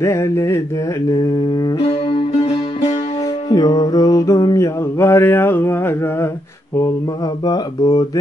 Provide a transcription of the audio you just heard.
Deli deli. Yoruldum yalvar yalvara, olma babo.